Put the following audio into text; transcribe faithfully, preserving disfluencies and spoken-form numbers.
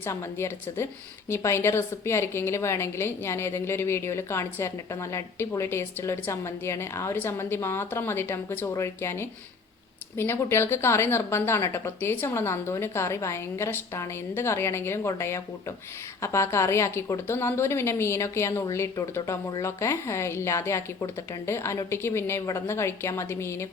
ചമ്മന്തി അരച്ചത്. ഇനിയിപ്പോൾ അതിന്റെ റെസിപ്പി ആർക്കെങ്കിലും വേണമെങ്കിൽ ഞാൻ ഏതെങ്കിലും ഒരു വീഡിയോയിൽ കാണിച്ചു തരണം കേട്ടോ. നല്ല അടിപൊളി ടേസ്റ്റുള്ള ഒരു ചമ്മന്തിയാണ്. ആ ഒരു ചമ്മന്തി മാത്രം മതിയിട്ട് നമുക്ക് ചോറ് കഴിക്കാൻ. പിന്നെ കുട്ടികൾക്ക് കറി നിർബന്ധമാണ് കേട്ടോ. പ്രത്യേകിച്ച് നമ്മളെ നന്ദുവിന് കറി ഭയങ്കര ഇഷ്ടമാണ്. എന്ത് കറിയാണെങ്കിലും കൊണ്ടുപോയാൽ കൂട്ടും. അപ്പോൾ ആ കറി ആക്കി കൊടുത്തു. നന്ദുവിന് പിന്നെ മീനൊക്കെ ഞാൻ നുള്ളി ഇട്ട് കൊടുത്തു കേട്ടോ. മുള്ളൊക്കെ ഇല്ലാതെ ആക്കി കൊടുത്തിട്ടുണ്ട്. അനുട്ടിക്ക് പിന്നെ ഇവിടെ നിന്ന് കഴിക്കാൻ മതി മീൻ.